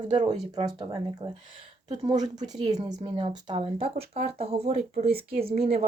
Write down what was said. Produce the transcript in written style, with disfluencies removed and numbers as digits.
В дорозі просто виникли. Тут можуть бути різні зміни обставин. Також карта говорить про різкі зміни.